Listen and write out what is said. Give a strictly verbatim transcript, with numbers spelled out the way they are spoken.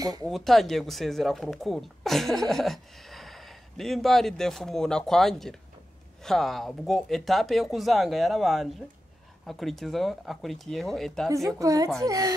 Uba utangiye gusezera ku rukundo. Nimba hari défaut umuntu akwangira, ha, ubwo étape yo kuzanga yarabanje, hakurikizaho hakurikiyeho étape yo kuzikwangira.